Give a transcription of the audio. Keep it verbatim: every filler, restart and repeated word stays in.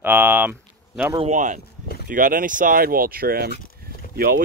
Um, number one, if you got any sidewall trim, you always